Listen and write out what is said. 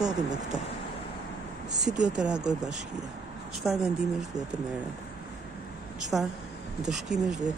Ndodhi me këto? Si duhet të reagojë bashkia? Çfarë vendimesh duhet të merren? Çfarë ndëshkimesh duhet?